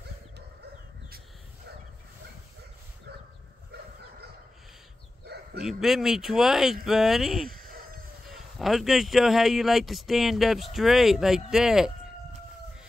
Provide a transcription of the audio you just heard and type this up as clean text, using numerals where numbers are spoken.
You bit me twice, buddy. I was going to show how you like to stand up straight like that.